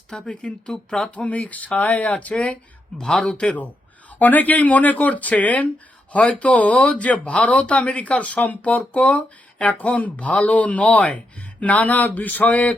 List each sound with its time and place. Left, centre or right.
0.1 s speech: left
0.7 s speech: centre
1.1 s speech: left
3.0 s speech: centre
3.3 s speech: left
4.2 s speech: left
11.6 s a sound: left